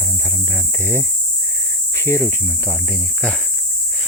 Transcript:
다른 사람들한테 피해를 주면 또 안 되니까.